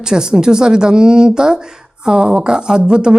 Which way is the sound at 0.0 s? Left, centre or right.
Centre.